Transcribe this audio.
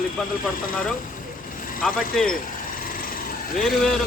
ఇబ్బందులు పడుతున్నారు. కాబట్టి వేరు వేరు.